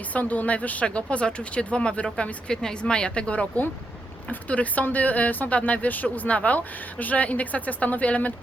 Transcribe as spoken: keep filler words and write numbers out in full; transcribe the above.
Sądu Najwyższego, poza oczywiście dwoma wyrokami z kwietnia i z maja tego roku, w których sądy, Sąd Najwyższy uznawał, że indeksacja stanowi element